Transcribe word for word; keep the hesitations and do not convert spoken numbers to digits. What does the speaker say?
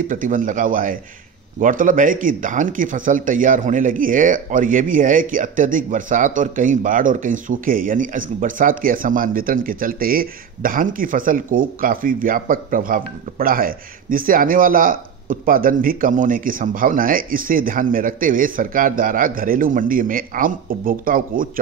प्रतिबंध लगा हुआ है। गौरतलब है कि धान की फसल तैयार होने लगी है और यह भी है कि अत्यधिक बरसात और कहीं बाढ़ और कहीं सूखे यानी बरसात के असमान वितरण के चलते धान की फसल को काफ़ी व्यापक प्रभाव पड़ा है, जिससे आने वाला उत्पादन भी कम होने की संभावना है। इसे ध्यान में रखते हुए सरकार द्वारा घरेलू मंडी में आम उपभोक्ताओं को।